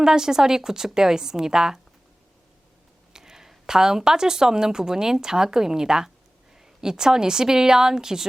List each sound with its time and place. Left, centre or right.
0.0 s a woman's voice: centre
3.1 s a woman's voice: centre